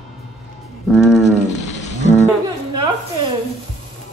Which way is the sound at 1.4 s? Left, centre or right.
Left.